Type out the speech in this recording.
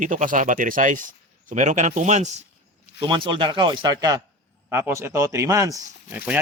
Dito ka sa battery size. So meron ka ng 2 months. 2 months old na kakao, start ka. Tapos ito, 3 months. Eh, kunyari,